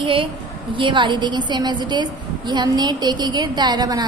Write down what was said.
है ये वाली, देखें same as it is, ये हमने टे के गिर्द दायरा बना।